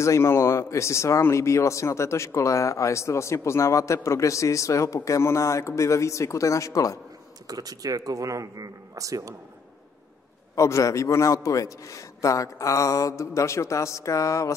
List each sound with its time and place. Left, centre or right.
0.0 s speech: left
7.4 s speech: right
10.5 s speech: left